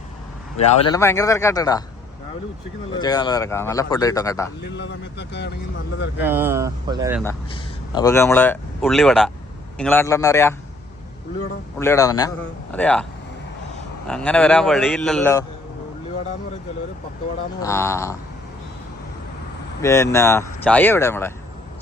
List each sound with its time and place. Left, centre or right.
0.5 s speech: left
0.9 s speech: centre
2.9 s speech: centre
4.6 s speech: left
6.1 s speech: centre
7.3 s speech: centre
11.8 s a man's voice: centre
14.1 s a man's voice: centre
17.6 s speech: centre
19.8 s speech: centre